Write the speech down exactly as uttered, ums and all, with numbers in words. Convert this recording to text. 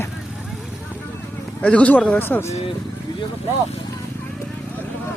এই যে গুছু করতে দেখছস?